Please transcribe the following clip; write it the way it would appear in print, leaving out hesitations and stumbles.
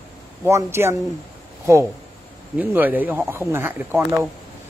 bon chen khổ, những người đấy họ không hại được con đâu.